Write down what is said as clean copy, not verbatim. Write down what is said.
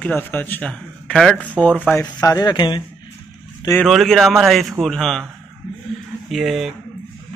Class का। अच्छा, third 4 5 सारे रखे हुए। तो ये role grammar high school, हाँ ये।